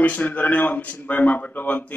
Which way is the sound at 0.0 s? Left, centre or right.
Left.